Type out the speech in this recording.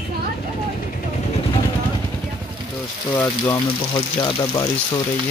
दोस्तों आज गांव में बहुत ज़्यादा बारिश हो रही है।